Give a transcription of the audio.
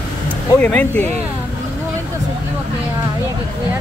Obviamente. En ningún momento sentimos que había que cuidar.